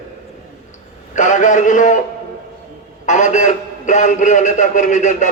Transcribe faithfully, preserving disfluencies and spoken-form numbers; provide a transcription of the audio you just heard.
কারাগারগুলো আমাদের প্রাণপ্রিয় নেতাকর্মীদের দ্বারা।